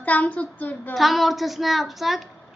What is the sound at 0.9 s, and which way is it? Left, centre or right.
A woman's voice, centre.